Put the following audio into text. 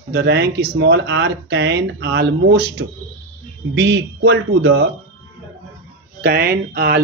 The rank small r can almost be equal to the, can